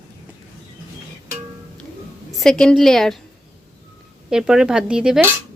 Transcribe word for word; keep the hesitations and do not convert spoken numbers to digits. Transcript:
Second layer, এরপরে ভাত দিয়ে দেবে।